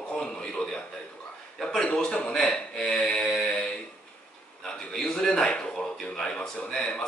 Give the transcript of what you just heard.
紺の色であったりとか、やっぱりどうしてもね、なんていうか譲れないところっていうのがありますよね。